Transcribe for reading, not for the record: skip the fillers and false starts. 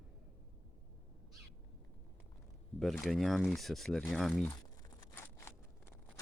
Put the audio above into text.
Bergeniami, sesleriami.